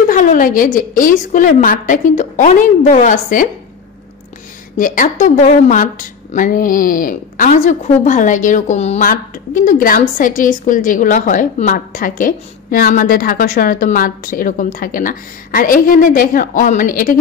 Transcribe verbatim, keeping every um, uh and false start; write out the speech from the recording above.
ভালো লাগে যে এই স্কুলের মাঠটা কিন্তু অনেক বড় আছে, যে এত বড় মাঠ, মানে আমার যে খুব ভালো লাগে এরকম মাঠ। কিন্তু গ্রাম সাইডের স্কুল যেগুলো হয় মাঠ থাকে, আমাদের ঢাকা শহরে তো মাঠ এরকম থাকে না। আর এখানে দেখেন মানে এটা।